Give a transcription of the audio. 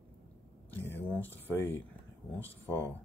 Yeah, it wants to fade. It wants to fall.